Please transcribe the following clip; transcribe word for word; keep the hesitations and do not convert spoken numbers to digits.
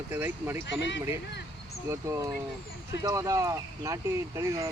ಮತ್ತು ಲೈಕ್ ಮಾಡಿ, ಕಮೆಂಟ್ ಮಾಡಿ. ಇವತ್ತು ಶುದ್ಧವಾದ ನಾಟಿ ತಳಿಗಳ.